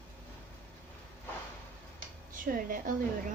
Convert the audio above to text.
Şöyle alıyorum.